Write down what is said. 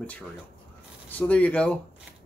Material. So there you go.